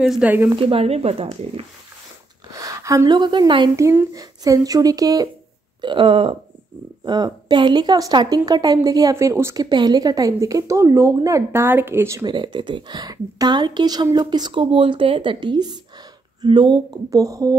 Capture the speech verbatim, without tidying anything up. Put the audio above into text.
इस डायग्राम के बारे में बता दे रही हूँ। हम लोग अगर नाइनटीन सेंचुरी के आ, आ, पहले का स्टार्टिंग का टाइम देखें या फिर उसके पहले का टाइम देखें तो लोग ना डार्क एज में रहते थे। डार्क एज हम लोग किसको बोलते हैं? That is लोग बहुत।